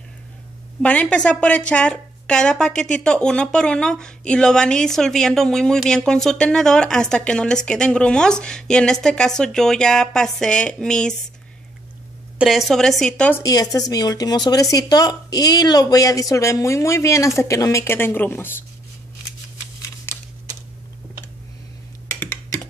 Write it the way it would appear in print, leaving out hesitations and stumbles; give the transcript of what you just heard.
Van a empezar por echar cada paquetito uno por uno y lo van a ir disolviendo muy muy bien con su tenedor hasta que no les queden grumos. Y en este caso yo ya pasé mis 3 sobrecitos y este es mi último sobrecito y lo voy a disolver muy muy bien hasta que no me queden grumos.